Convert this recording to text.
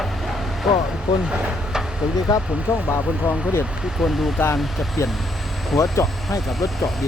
ก็ทุกคน สวัสดีครับผมช่องบ่าวพลทองเขาเด็ดทุกคนดูการจะเปลี่ยนหัวเจาะให้กับรถเจาะดิน